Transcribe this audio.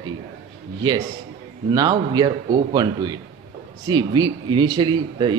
Yes, now we are open to it. See, we initially the